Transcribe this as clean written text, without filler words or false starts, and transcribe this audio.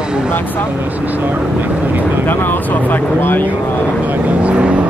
Back stop. That might also affect why your car does.